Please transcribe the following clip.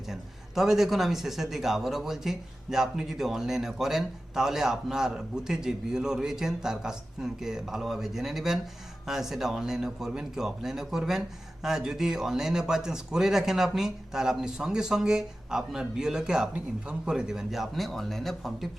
তবে দেখুন, আমি শেষের দিকে আবারও বলছি যে আপনি যদি অনলাইনে করেন তাহলে আপনার বুথে যে বিএলও রয়েছেন তার কাছ থেকে ভালোভাবে জেনে নেবেন, সেটা অনলাইনে করবেন কি অফলাইনে করবেন। যদি অনলাইনে বাই চান্স করে রাখেন আপনি, তাহলে আপনি সঙ্গে সঙ্গে আপনার বিএলওকে আপনি ইনফর্ম করে দেবেন যে আপনি অনলাইনে ফর্মটি।